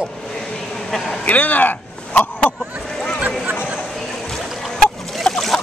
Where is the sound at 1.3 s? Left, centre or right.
Left.